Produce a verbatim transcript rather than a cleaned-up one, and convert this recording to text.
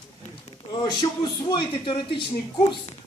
Е, Щоб усвоїти теоретичний курс,